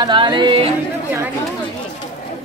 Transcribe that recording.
Dale.